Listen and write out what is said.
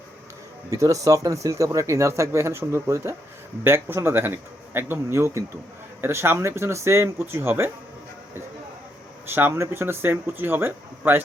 ভিতরে soft and silk কাপড়ের একটা ইনার থাকবে এখানে সুন্দর করে। এটা ব্যাক পোর্শনটা দেখেন একটু, একদম নিউ কিন্তু। এটা সামনে পিছনে সেম কুচি হবে, সামনে পিছনে সেম কুচি হবে। প্রাইস।